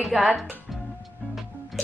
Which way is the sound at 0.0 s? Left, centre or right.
Centre.